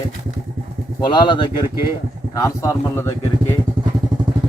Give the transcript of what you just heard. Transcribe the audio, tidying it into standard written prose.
పొలాల దగ్గరికి, ట్రాన్స్ఫార్మర్ల దగ్గరికి.